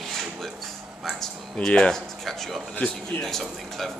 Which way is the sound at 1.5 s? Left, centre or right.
Centre.